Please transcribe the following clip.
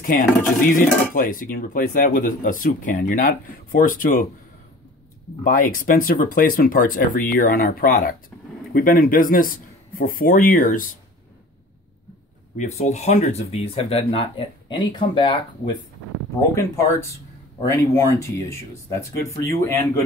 Can, which is easy to replace. You can replace that with a soup can. You're not forced to buy expensive replacement parts every year on our product. We've been in business for 4 years. We have sold hundreds of these, have had not any come back with broken parts or any warranty issues. That's good for you and good